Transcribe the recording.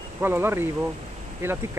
Quello all'arrivo e la TK.